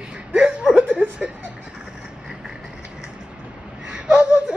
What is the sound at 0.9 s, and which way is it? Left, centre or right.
Speech, right.